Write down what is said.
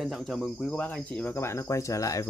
Trân trọng chào mừng quý cô bác anh chị và các bạn đã quay trở lại.